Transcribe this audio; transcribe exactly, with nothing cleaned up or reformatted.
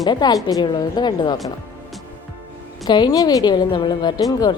താല്പര്യമുള്ളവരൊന്ന് കണ്ടു നോക്കണം. കഴിഞ്ഞ വീഡിയോയിൽ നമ്മൾ വെർഡൻ ഗോർജ്.